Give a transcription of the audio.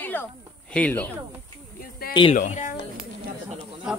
Hilo. Hilo.